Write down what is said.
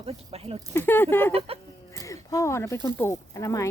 ก็เก็บมาให้เรากิน พ่อนะเป็นคนปลูกอนามัย